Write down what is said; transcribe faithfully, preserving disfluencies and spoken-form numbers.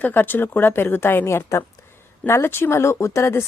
ఖర్చులు కూడా పెరుగుతాయని అర్థం. నల్లచీమలు ఉత్తర దిశ.